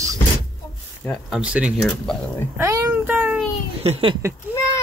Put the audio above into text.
Yeah, I'm sitting here, by the way. I'm sorry.